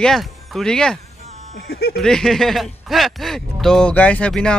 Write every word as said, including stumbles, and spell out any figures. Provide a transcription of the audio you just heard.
ठीक है तू ठीक है तू ठीक है। तो गाइस अभी ना।